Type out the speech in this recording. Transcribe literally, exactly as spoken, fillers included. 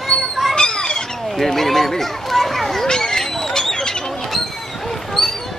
Mire, mire, mire, mire.